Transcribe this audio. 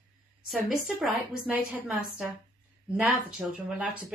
So Mr. Bright was made headmaster. Now the children were allowed to